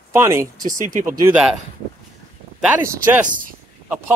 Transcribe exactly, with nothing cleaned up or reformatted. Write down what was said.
Funny to see people do that. That is just a public.